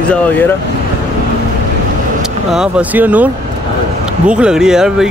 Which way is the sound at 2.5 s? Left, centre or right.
Centre.